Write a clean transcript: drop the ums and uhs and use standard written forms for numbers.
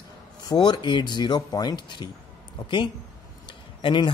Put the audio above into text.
480.3. Okay, and in